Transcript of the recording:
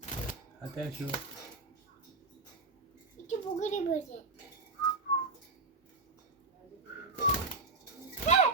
হাতে আসো। একটু বগলে বসে।